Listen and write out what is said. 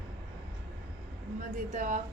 मध्ये.